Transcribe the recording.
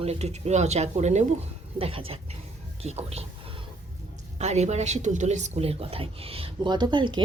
একটু চা করে নেব, দেখা যাক কী করি। আর এবার আসি তুলতুলের স্কুলের কথায়। গতকালকে।